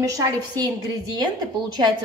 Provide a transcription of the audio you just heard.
Мешали все ингредиенты, получается.